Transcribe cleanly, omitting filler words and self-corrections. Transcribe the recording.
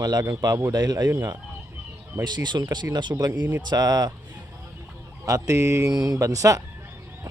Alagang pabo dahil ayun nga, may season kasi na sobrang init sa ating bansa.